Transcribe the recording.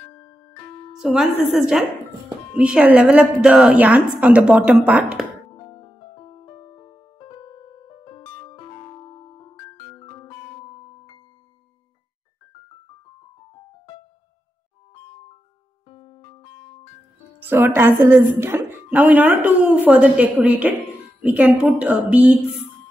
So once this is done, we shall level up the yarns on the bottom part. So our tassel is done. Now in order to further decorate it, we can put beads.